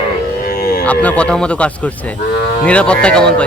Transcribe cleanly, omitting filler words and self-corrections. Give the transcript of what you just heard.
আপনার কথা মতো কাজ করছে। নিরাপত্তা কেমন পাইছেন?